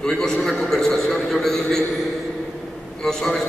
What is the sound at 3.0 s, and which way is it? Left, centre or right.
Speech, centre.